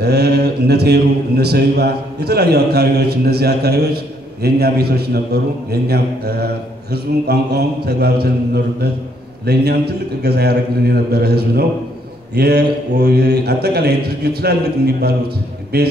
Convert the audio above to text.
እነ ቴሩ፣ እነ ሰቢባ የተለያዩ አካባቢዎች፣ እነዚህ አካባቢዎች የእኛ ቤቶች ነበሩ። የእኛ ህዝቡም ቋንቋውም ተግባብተን የምንኖርበት፣ ለእኛም ትልቅ እገዛ ያደርግልን የነበረ ህዝብ ነው። አጠቃላይ ድርጅቱ ትላልቅ የሚባሉት base።